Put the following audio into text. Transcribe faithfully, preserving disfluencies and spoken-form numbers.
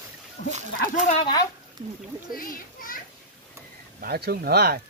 Bảo xuống đâu Bảo? Bảo xuống nữa rồi.